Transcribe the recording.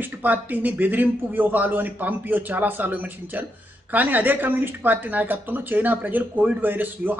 పార్టీని బెదిరింపు వ్యూహాలు అని పాంపియో చాలాసార్లు విమర్శించారు. కానీ అదే కమ్యూనిస్ట్ పార్టీ నాయకత్వంలో చైనా ప్రజలు కోవిడ్ వైరస్ వ్యూహ.